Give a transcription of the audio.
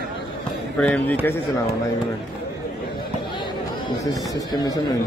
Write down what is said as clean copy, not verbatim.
प्रेम जी कैसे चलाना है सिस्टम में समझ।